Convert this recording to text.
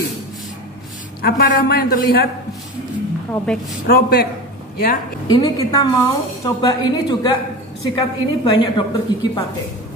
Apa Rahma yang terlihat? Robek. Robek ya. Ini kita mau coba, ini juga sikat ini banyak dokter gigi pakai.